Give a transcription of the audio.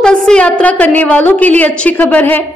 बस से यात्रा करने वालों के लिए अच्छी खबर है।